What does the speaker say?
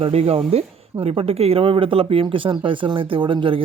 రెడీగా ఉంది. మరి ఇప్పటికే 20 విడతల పిఎం కిసాన్ పైసలను అయితే ఇవ్వడం జరిగింది.